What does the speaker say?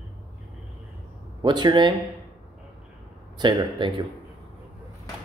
What's your name? Taylor, thank you.